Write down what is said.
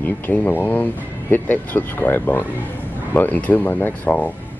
You came along, hit that subscribe button. But until my next haul,